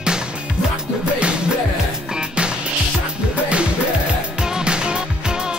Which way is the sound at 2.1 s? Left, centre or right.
Right.